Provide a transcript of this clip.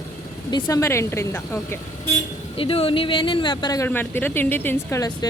December 8ರಿಂದ. Okay. ಇದು ನೀವೇನೇನು ವ್ಯಾಪಾರಗಳು ಮಾಡ್ತೀರಾ? ತಿಂಡಿ ತಿನಿಸುಗಳಷ್ಟೇ?